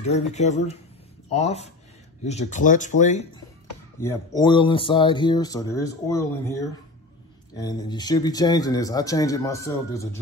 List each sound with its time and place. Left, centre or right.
0.0 s speech: centre
4.0 s speech: centre